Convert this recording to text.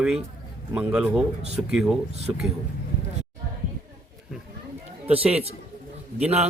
मंगल हो, सुखी हो, सुखी हो. तसेच दिनांक.